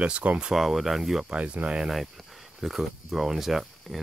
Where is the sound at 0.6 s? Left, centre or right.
Centre.